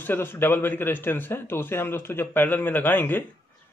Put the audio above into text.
उससे दोस्तों double battery का रेजिस्टेंस है, तो उसे हम दोस्तों जब पैरेलल में लगाएंगे।